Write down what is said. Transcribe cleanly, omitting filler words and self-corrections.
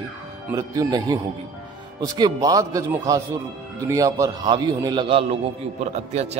मृत्यु नहीं होगी। उसके बाद गजमुखासुर दुनिया पर हावी होने लगा, लोगों के ऊपर अत्याचार।